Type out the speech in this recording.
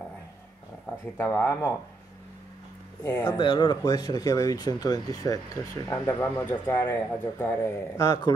Affittavamo. E Vabbè, allora può essere che avevi il 127, sì. Andavamo a giocare. Ah, con